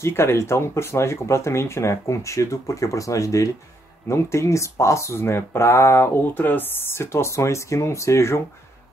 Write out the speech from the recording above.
Aqui, cara, ele tá um personagem completamente, né, contido, porque o personagem dele não tem espaços, né, para outras situações que não sejam